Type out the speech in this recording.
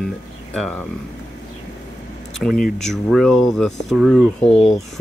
When you drill the through hole